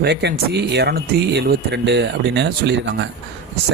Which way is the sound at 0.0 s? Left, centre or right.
Right.